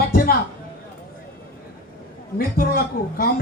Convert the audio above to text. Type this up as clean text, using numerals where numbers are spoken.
వచ్చిన మిత్రులకు.